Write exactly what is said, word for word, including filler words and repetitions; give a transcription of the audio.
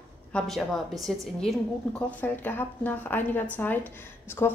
Habe ich aber bis jetzt in jedem guten Kochfeld gehabt nach einiger Zeit. Das Kochfeld